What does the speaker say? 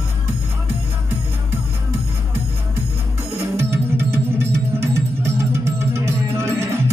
(no speech)